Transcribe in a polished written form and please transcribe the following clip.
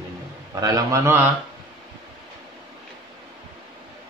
Para lang mano ah.